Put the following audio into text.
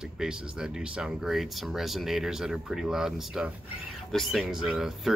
Basses that do sound great, some resonators that are pretty loud and stuff. This thing's a